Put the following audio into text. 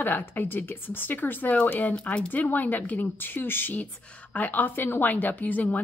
I did get some stickers though, and I did wind up getting two sheets. I often wind up using one.